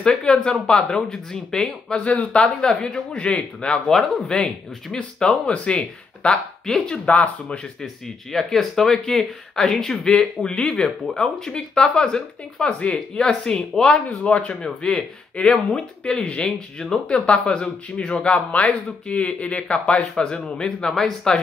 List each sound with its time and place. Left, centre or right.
0.0 s speech: centre
2.0 s speech: left
6.3 s speech: centre
10.1 s speech: left
14.0 s a man's voice: left
14.5 s speech: centre